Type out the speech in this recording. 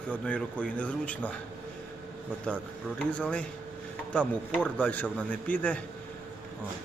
Одною рукою незручно. Отак прорізали. Там упор, далі воно не піде. О.